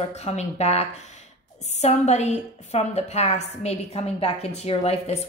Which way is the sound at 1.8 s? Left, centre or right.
Left.